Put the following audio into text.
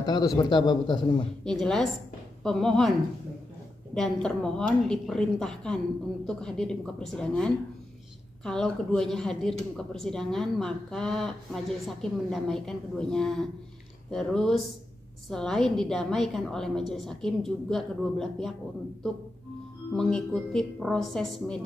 Atau seperti apa, Bu Taslimah? Yang jelas pemohon dan termohon diperintahkan untuk hadir di muka persidangan. Kalau keduanya hadir di muka persidangan, maka majelis hakim mendamaikan keduanya. Terus selain didamaikan oleh majelis hakim, juga kedua belah pihak untuk mengikuti proses.